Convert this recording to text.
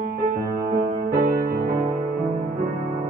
(no speech)